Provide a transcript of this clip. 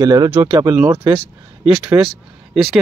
जो कि आपके north face, east face, इसके।